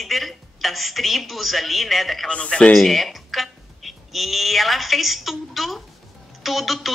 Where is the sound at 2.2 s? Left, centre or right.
Left.